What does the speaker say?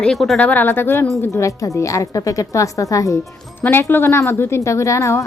এই কোটাটা আবার আলাদা করে নুন কিন্তু রাখা দিই, আর একটা প্যাকেট তো আস্তা থাকে, মানে এক লগে না আমার 2-3টা করে আনাও।